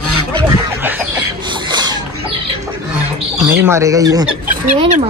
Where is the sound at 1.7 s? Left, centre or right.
Centre.